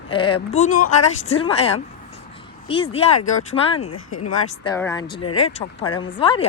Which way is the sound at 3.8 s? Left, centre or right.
Left.